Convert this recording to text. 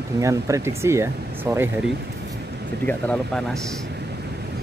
Dengan prediksi ya sore hari, jadi nggak terlalu panas.